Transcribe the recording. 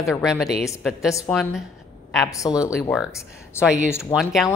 Other remedies, but this one absolutely works. So I used 1 gallon.